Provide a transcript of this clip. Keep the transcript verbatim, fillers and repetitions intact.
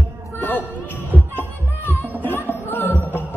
โยก